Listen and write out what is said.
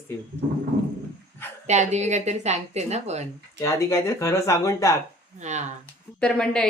त्याआधी मी काहीतरी सांगते ना पण. त्याआधी काहीतरी खरं सांगून टाक. हा, तर मंडळी.